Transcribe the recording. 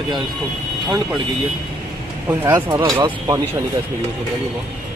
यार इसको ठंड पड़ गई है और है सारा रस पानी शानी का इसमें यूज़ होता नहीं हुआ।